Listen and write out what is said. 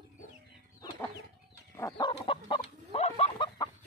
(no speech)